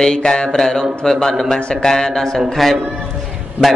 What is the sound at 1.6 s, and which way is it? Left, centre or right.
A man's voice, centre.